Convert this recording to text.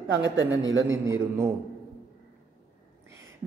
അങ്ങനെ തന്നെ നിലനിന്നിരുന്നു.